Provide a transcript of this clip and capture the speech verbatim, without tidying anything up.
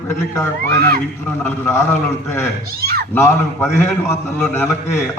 పెళ్లి కాకపోయినా ఇంట్లో నలుగురు ఆడవాళ్ళు ఉంటే నాలుగు పదిహేను వందలు నెలకి.